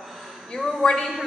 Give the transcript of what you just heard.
You're rewarding him.